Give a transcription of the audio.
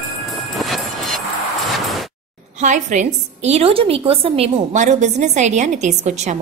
Hi friends, ఈ రోజు మీకోసం మేము మరో బిజినెస్ ఐడియాని తీసుకొచ్చాము.